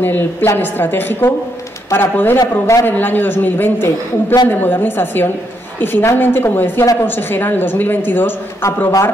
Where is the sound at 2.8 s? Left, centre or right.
Left.